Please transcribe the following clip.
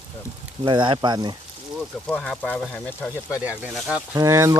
หลายๆ ปานนี่ โอ้ ก็พอหาปลาไปให้แม่เฒ่าเฮ็ดปลาแดกนี่แหละครับ แม่นบ่